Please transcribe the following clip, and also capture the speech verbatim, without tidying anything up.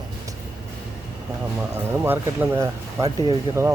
ஆமாம், அது மார்க்கெட்டில் இந்த பாட்டிங்க விற்கிறதான்.